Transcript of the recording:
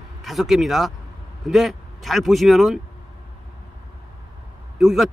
5개입니다. 근데 잘 보시면은 여기가.